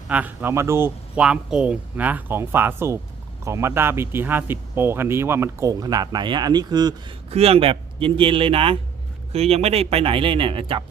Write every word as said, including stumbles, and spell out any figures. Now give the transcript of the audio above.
อ่ะ เรามาดูความโก่งนะของฝาสูบของ Mazda บี ที ห้าสิบ Pro คันนี้ว่ามันโก่งขนาดไหนอะอันนี้คือเครื่องแบบเย็นๆเลยนะ คือยังไม่ได้ไปไหนเลยเนี่ยจับ